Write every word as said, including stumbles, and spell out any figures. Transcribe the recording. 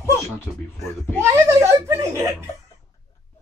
Placenta before the patient Why are they leaves the delivery opening it? room.